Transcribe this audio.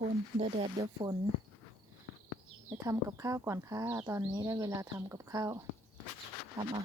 คนเดี๋ยวแดดเดี๋ยวฝน ไปทำกับข้าวก่อนค่ะ ตอนนี้ได้เวลาทำกับข้าว ทำอา